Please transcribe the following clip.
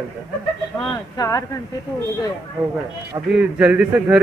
हाँ, 4 घंटे तो हो गए। हो गए। अभी जल्दी से घर।